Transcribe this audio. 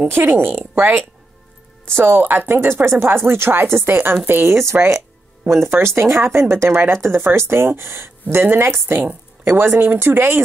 Kidding me, right? So I think this person possibly tried to stay unfazed, right? When the first thing happened, but then right after the first thing, then the next thing. It wasn't even 2 days.